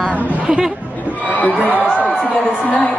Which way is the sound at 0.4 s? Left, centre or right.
Right.